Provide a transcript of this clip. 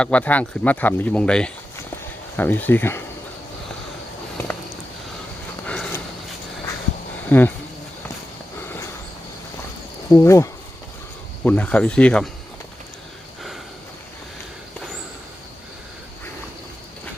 ว่าทางขึ้นมาถ้ำนี่อยู่หม่องใด ครับ FC ครับ โอ้ คุณนะครับ FC ครับ